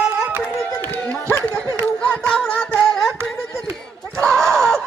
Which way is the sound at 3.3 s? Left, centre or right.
Centre.